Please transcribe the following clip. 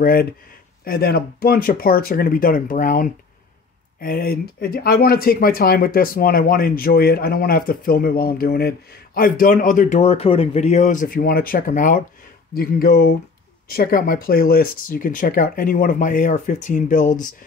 Red, and then a bunch of parts are going to be done in brown. And I want to take my time with this one. I want to enjoy it. I don't want to have to film it while I'm doing it. I've done other Duracoating videos. If you want to check them out, you can go check out my playlists. You can check out any one of my AR-15 builds.